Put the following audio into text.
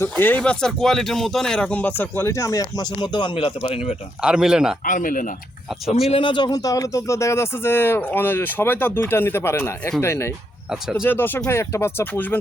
তো এই বাচ্চার কোয়ালিটির মতন এরকম বাচ্চার কোয়ালিটি আমি এক মাসের মধ্যেও আর মিলাতে পারিনি বেটা। আর মিলে না। আর মেলে না। আচ্ছা। তো মিলে না যখন, তাহলে তো দেখা যাচ্ছে যে সবাই তো আর দুইটা নিতে পারে না, একটাই নাই। আচ্ছা। তো যে দর্শক ভাই একটা বাচ্চা পুষবেন।